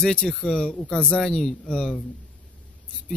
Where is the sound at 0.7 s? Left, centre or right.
Left.